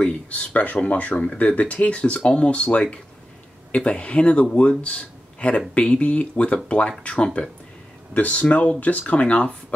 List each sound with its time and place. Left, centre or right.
0.0 s speech: left